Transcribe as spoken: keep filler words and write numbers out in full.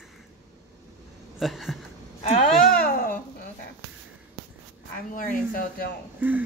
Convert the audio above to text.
Oh, okay. I'm learning, so don't.